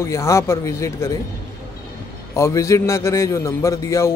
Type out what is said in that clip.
यहाँ पर विज़िट करें और विज़िट ना करें, जो नंबर दिया हुआ।